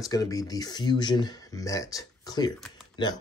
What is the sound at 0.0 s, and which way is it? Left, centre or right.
Speech, centre.